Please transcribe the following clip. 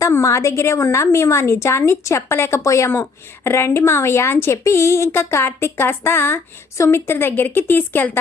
మా దగ్గరే ఉన్నా మేము ఆ నిజాన్ని చెప్పలేకపోయాము, రండి మావయ్య అని చెప్పి ఇంకా కార్తీక్ కాస్త సుమిత్ర దగ్గరికి తీసుకెళ్తాడు.